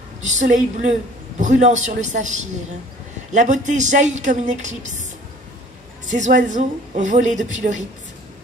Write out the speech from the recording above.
Du soleil bleu brûlant sur le saphir. La beauté jaillit comme une éclipse. Ces oiseaux ont volé depuis le rite.